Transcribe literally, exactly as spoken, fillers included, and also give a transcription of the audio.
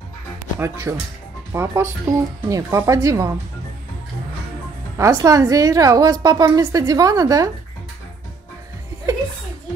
А чё? Папа стул. Не, папа диван. Аслан, Зейра, у вас папа вместо дивана, да?